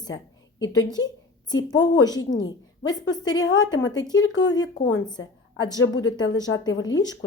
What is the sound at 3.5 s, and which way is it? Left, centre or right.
Speech, left.